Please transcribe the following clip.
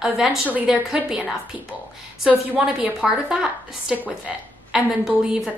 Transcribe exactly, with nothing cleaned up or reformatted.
Eventually there could be enough people. So if you want to be a part of that, stick with it and then believe that.